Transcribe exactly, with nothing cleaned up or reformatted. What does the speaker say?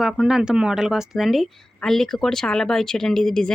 కాకుండా అంత మోడల్గా వస్తుందండి. అల్లిక కూడా చాలా బాగా ఇచ్చాడండి ఇది డిజైన్.